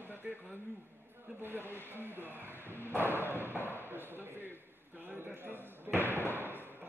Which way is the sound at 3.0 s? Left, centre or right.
Right.